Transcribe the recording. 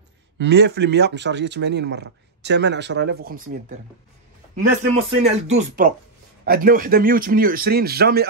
100% مشارجيه 80 مرة، الثمن 10500 درهم. الناس اللي موصيني على ال 12 Pro، عندنا وحده 128 jamais.